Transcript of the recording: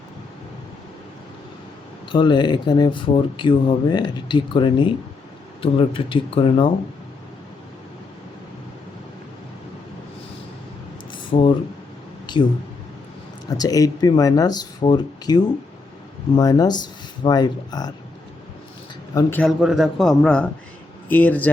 তাহলে এখানে 4Q হবে, এটা ঠিক করে নিই, তোমরা একটু ঠিক করে নাও। 4Q, আচ্ছা 8p minus 4q minus 5r। এখন খেয়াল করে দেখো আমরা এর।